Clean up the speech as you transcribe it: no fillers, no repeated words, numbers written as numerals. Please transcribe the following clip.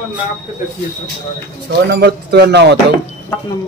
6 number तो तोरा ना होतो।